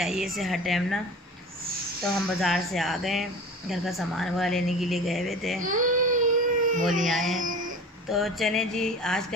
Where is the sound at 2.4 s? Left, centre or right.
Centre.